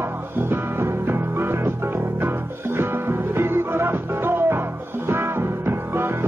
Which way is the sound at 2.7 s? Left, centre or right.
Right.